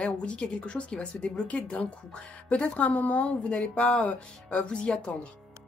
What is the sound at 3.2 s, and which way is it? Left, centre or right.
Speech, centre.